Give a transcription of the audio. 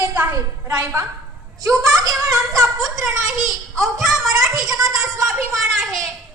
आहे. रायबा, शिवबा केवळ आमचा पुत्र नाही, अवघ्या मराठी जगाचा स्वाभिमान आहे.